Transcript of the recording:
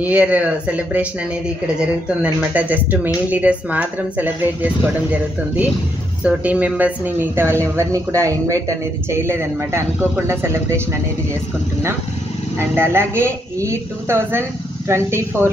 New year celebration అనేది ఇక్కడ జరుగుతుందన్నమాట. Just main leaders మాత్రం సెలబ్రేట్ చేసుకోవడం జరుగుతుంది. సో టీం మెంబర్స్ని మిగతా వాళ్ళని ఎవరిని కూడా ఇన్వైట్ అనేది చేయలేదన్నమాట. అనుకోకుండా సెలబ్రేషన్ అనేది చేసుకుంటున్నాం. అండ్ అలాగే ఈ 2024.